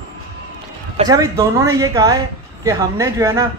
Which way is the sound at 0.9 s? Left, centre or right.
Centre.